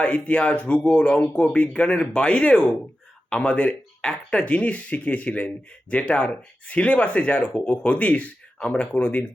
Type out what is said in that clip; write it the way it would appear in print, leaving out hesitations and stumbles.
ইতিহাস, ভূগোল, অঙ্ক, বিজ্ঞানের বাইরেও আমাদের একটা জিনিস শিখিয়েছিলেন, যেটার সিলেবাসে যার হদিশ আমরা কোনোদিন।